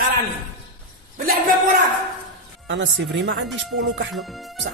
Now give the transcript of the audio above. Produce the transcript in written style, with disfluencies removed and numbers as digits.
راني بالله الباب وراك. أنا c'est vrai ما عنديش بولو كحلة بصح.